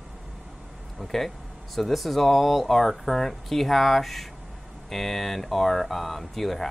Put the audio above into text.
Okay, so this is all our current key hash and our dealer hash.